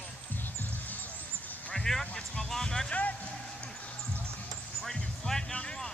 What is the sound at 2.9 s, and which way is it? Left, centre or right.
Speech, left.